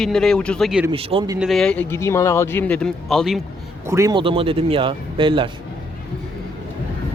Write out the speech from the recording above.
Bin liraya ucuza girmiş. 10 bin liraya gideyim alacağım dedim. Alayım kurayım odama dedim ya beyler.